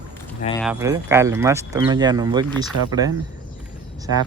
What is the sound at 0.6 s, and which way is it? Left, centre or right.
Speech, centre.